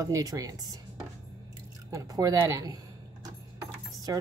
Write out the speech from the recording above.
Of nutrients. I'm going to pour that in. Stir.